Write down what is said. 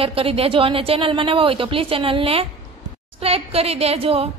કરી દેજો અને ચેનલમાં નવા હોય તો પ્લીઝ ચેનલને સબસ્ક્રાઈબ કરી દેજો.